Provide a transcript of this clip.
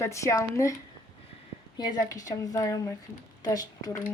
Specjalny. Jest jakiś tam znajomy też, który.